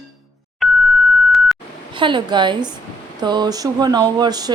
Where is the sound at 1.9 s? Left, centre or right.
Centre.